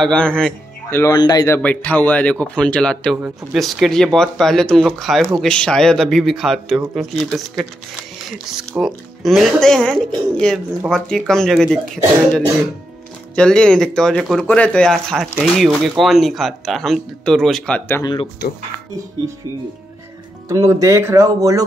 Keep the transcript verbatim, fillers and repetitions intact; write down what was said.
आ गए हैं। ये लौंडा इधर बैठा हुआ है, देखो फोन चलाते हुए। बिस्किट ये बहुत पहले तुम लोग खाए होगे, शायद अभी भी खाते हो, क्योंकि ये बिस्किट इसको मिलते हैं लेकिन ये बहुत ही कम जगह दिखते हैं, जल्दी जल्दी नहीं दिखते। और ये कुरकुरे तो यार खाते ही होगे, कौन नहीं खाता, हम तो रोज़ खाते हैं हम लोग तो। तुम लोग देख रहे हो, बोलो।